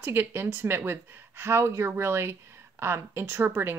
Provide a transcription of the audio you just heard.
To get intimate with how you're really interpreting.